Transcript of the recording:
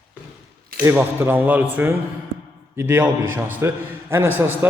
Ev axtaranlar üçün ideal bir şansdır. Ən əsas da.